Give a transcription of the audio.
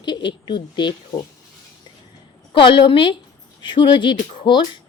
একটু দেখো। কলমে সুরজিৎ ঘোষ।